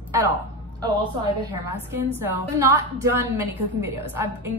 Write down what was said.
At all. Oh, also I have a hair mask in, so I've not done many cooking videos. I've